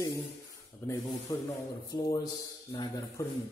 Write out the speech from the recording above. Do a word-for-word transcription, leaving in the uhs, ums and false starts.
I've been able to put in all of the floors. Now I gotta put in the